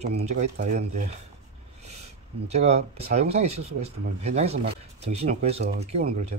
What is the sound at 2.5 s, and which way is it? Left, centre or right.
Speech, right.